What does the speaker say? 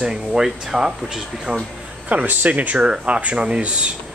White top, which has become kind of a signature option on these.